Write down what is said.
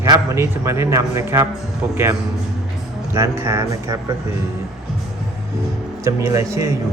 ครับวันนี้จะมาแนะนำนะครับโปรแกรม ร้านค้านะครับก็คือ จะมีรายชื่ออยู่